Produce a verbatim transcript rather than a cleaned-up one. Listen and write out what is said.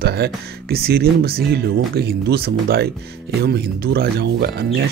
है कि सीरियन मसीही लोगों के हिंदू समुदाय एवं हिंदू राजाओं व अन्य।